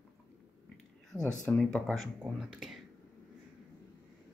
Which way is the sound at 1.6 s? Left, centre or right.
Centre.